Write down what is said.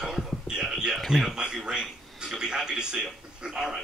Yeah. Come here. It might be raining. You'll be happy to see him. All right.